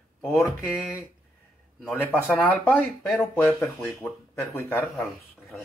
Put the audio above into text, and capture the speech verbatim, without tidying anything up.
Porque no le pasa nada al pie, pero puede perjudicar, perjudicar a los.